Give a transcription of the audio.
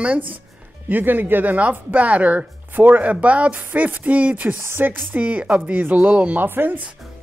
You're going to get enough batter for about 50 to 60 of these little muffins.